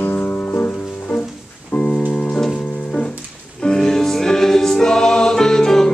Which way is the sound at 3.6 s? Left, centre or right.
Centre.